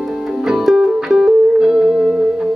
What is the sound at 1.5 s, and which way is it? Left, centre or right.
Music, centre.